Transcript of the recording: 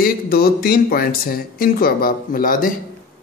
1 2 3 points हैं, इनको अब आप मिला दें।